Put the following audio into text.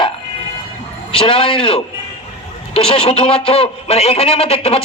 সেনাবাহিনীর লোক। তো সে শুধুমাত্র মানে এখানে আমরা দেখতে পাচ্ছি।